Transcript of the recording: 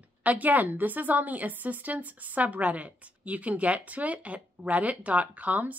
Again, this is on the assistance subreddit. You can get to it at reddit.com/